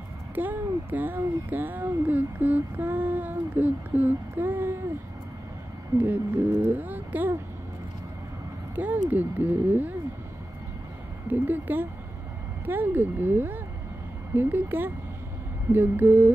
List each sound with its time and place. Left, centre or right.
0.3 s speech: right
5.9 s speech: right
8.7 s speech: right
11.2 s speech: right